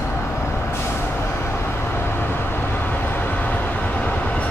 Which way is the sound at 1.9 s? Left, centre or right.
Left.